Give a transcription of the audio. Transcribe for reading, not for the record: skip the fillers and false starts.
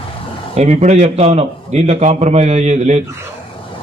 మేము ఇప్పుడే చెప్తా ఉన్నాం, దీంట్లో కాంప్రమైజ్ అయ్యేది లేదు.